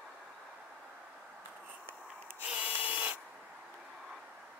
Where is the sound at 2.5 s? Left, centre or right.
Right.